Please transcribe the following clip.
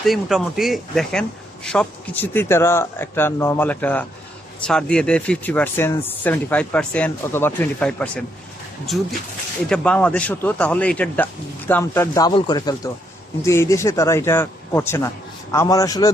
মোটামুটি দেখেন সব কিছুতেই তারা একটা নর্মাল একটা ছাড় দিয়ে দেয়, 50%, 75% অথবা 25%। যদি এটা বাংলাদেশ হতো তাহলে এটার দামটা ডাবল করে ফেলতো, কিন্তু এই দেশে তারা এটা করছে না। আমার আসলে।